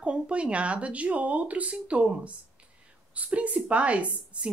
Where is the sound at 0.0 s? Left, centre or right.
Right.